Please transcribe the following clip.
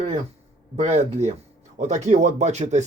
Бредлі. Отакі от, бачите,